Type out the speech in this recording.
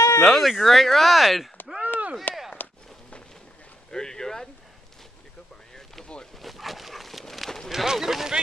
That was a great ride. There you go. Go for it. Go for it. Put your feet.